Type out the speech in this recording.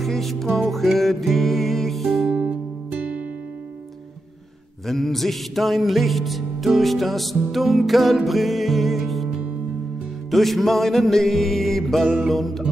Ich brauche dich. Wenn sich dein Licht durch das Dunkel bricht, durch meinen Nebel und